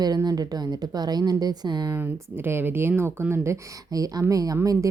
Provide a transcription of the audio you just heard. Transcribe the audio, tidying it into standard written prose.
വരുന്നുണ്ട് കേട്ടോ. എന്നിട്ട് പറയുന്നുണ്ട്, രേവതിയെ നോക്കുന്നുണ്ട്, അമ്മ എന്തേ?